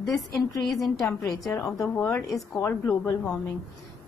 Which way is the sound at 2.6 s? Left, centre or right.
Left.